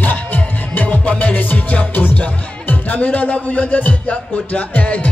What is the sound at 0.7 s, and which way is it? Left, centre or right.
Music, left.